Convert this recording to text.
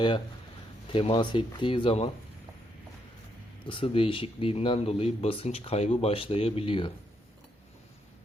Temas ettiği zaman ısı değişikliğinden dolayı basınç kaybı başlayabiliyor.